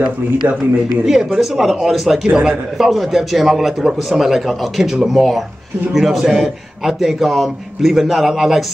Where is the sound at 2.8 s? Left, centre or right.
Centre.